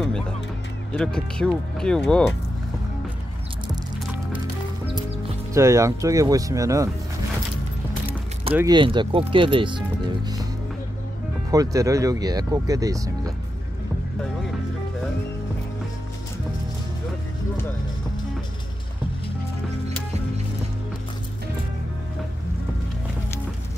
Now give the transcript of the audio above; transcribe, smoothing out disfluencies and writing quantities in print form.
입니다. 이렇게 끼우고, 자, 양쪽에 보시면은 여기에 이제 꽂게 되어 있습니다. 여기 폴대를 여기에 꽂게 되어 있습니다. 자, 여기 이렇게 끼운다는 거예요.